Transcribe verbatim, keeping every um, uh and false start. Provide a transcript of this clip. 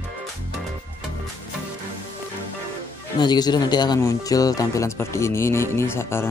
Nah, jika sudah nanti akan muncul tampilan seperti ini. Ini ini karena